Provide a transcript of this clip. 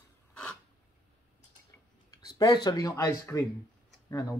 Especially yung ice cream. Ano,